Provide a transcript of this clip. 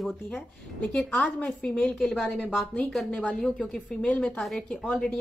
होती है। लेकिन आज मैं फीमेल के बारे में बात नहीं करने वाली हूँ, क्योंकि फीमेल में थायराइड की ऑलरेडी।